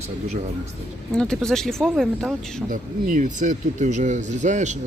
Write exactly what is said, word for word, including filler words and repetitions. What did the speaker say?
Дуже гарно, кстати. Ну, типу, зашліфовує метал чи що? Да. Ні, це тут ти вже зрізаєш.